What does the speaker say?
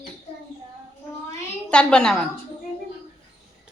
તાર બનાવવાનું.